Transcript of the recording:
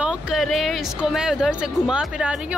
कर रहे हैं, इसको मैं उधर से घुमा फिरा रही हूँ।